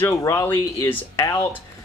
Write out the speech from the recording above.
Rawley is out.